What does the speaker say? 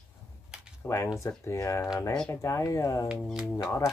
Các bạn xịt thì né cái trái nhỏ ra.